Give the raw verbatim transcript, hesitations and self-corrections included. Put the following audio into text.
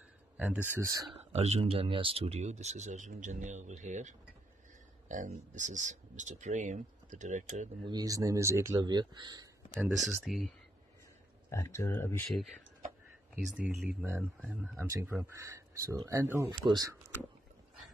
And this is Arjun Janya studio. This is Arjun Janya over here, and this is Mister Prem, the director. The movie's name is Eklavya, and this is the actor Abhishek. He's the lead man, and I'm singing for him. So, and oh, of course.